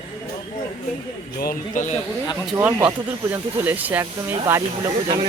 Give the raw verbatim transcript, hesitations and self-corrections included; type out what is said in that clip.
জল তাহলে এখন জল কত দূর পর্যন্ত চলে এসছে, একদম এই বাড়িগুলো পর্যন্ত।